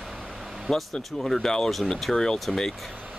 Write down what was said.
Less than $200 in material to make.